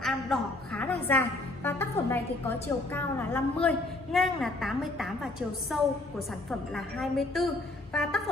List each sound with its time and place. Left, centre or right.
0.0 s a woman's voice: centre